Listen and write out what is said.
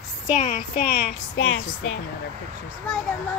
Sa, sa, sa, sa. Just looking at our pictures.